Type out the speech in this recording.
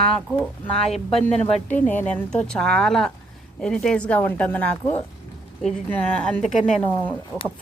నాకు నా ఇబ్బందిని బట్టి నేను ఎంతో చాలా ఎనిటైజ్గా ఉంటుంది నాకు ఇది. అందుకే నేను ఒక.